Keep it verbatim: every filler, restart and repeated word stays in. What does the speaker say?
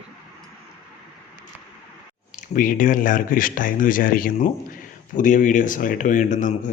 Video എല്ലാവർക്കും ഇഷ്ടമായി എന്ന് വിചാരിക്കുന്നു. പുതിയ വീഡിയോസുമായിട്ട് വീണ്ടും നമുക്ക്.